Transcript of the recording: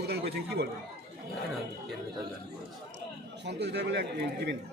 যোগদান করেছেন, কি বলবেন? না, কে নেতা জয়েন করেছে? সন্তোষ রায় বলে এক বিজেপি।